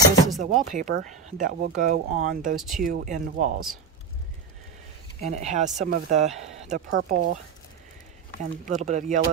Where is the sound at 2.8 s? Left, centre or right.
Right.